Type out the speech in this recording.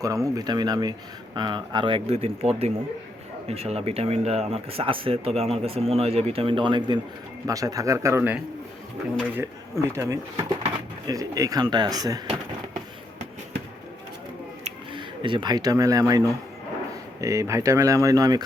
করামু। Vitamin আমি আরও 1-2 দিন পর দিমু ইনশাল্লাহ। ভিটামিনটা আমার কাছে আছে, তবে আমার কাছে মনে হয় যে ভিটামিনটা অনেক দিন বাসায় থাকার কারণে, যেমন এই যে ভিটামিন এই যে এইখানটায় আছে, এই যে ভাইটামেল অ্যামাইনো, এই ভাইটামেল অ্যামাইনো আমি।